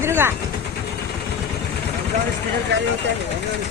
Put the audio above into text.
ఎదురుగా.